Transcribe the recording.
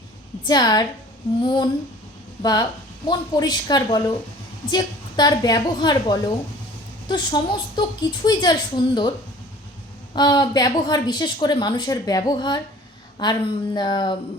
যার মন বা মন পরিষ্কার বলো, যে তার ব্যবহার বলো, তো সমস্ত কিছুই যার সুন্দর ব্যবহার, বিশেষ করে মানুষের ব্যবহার আর।